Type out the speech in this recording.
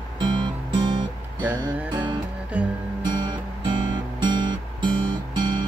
Da, da, da.